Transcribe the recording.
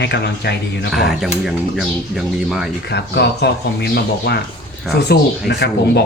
ให้กำลังใจดีอยู่นะพ่อ ยังมีมาอีก ครับก็ข้อคอมเมนต์มาบอกว่า ครับ สู้ๆนะครับผมบอก